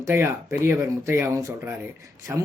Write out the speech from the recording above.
பெரியவர் முத்தையாவும் சொல்கிறாரு.